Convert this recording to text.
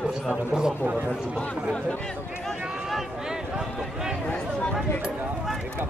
Zaczynamy drugą połowę meczu.